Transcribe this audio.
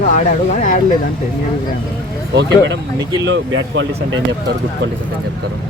ఆడాడు కానీ ఆడలేదు అంతే మీ అభిప్రాయం. ఓకే మేడం, నిఖిల్లో బ్యాడ్ క్వాలిటీస్ అంటే ఏం చెప్తారు, గుడ్ క్వాలిటీస్ అంటే ఏం చెప్తారు?